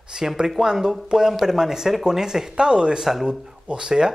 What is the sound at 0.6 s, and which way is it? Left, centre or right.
Speech, centre.